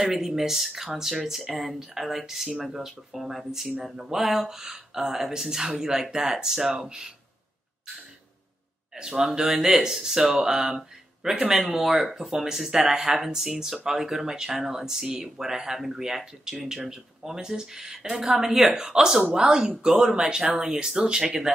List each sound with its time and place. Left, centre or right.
0.0 s speech: centre
8.9 s speech: centre